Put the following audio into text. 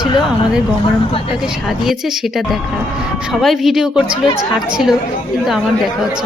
ছিল আমাদের গঙ্গারামপুরটাকে সাজিয়েছে সেটা দেখা। সবাই ভিডিও করছিল, ছাড়ছিল, কিন্তু আমার দেখা হচ্ছে।